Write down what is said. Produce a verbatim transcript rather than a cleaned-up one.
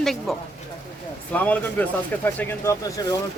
দেখবো। আসসালামু আলাইকুম ভিউয়ার্স, আজকে থাকছে কিন্তু আপনার সাথে।